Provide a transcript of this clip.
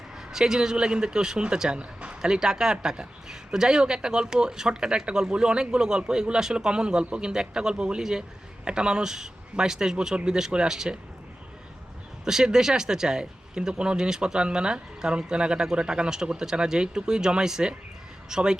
সেই জিনিসগুলো কিন্তু কেউ শুনতে চায় না, খালি টাকা আর টাকা। তো যাই হোক, একটা গল্প, শর্টকাটে একটা গল্প বলি, অনেকগুলো গল্প, এগুলো আসলে কমন গল্প, কিন্তু একটা গল্প বলি যে একটা মানুষ 22-23 বছর বিদেশ করে আসছে, তো সে দেশে আসতে চায়, কিন্তু কোনো জিনিসপত্র আনবে না, কারণ কেনাকাটা করে টাকা নষ্ট করতে চায় না। যেইটুকুই জমাইছে সবাই।